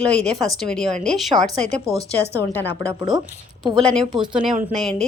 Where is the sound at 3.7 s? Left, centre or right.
Centre.